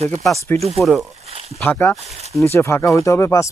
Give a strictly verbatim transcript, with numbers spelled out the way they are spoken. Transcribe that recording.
থেকে পাঁচ ফিট উপরে ফাঁকা, নিচে ফাঁকা হইতে হবে পাঁচ।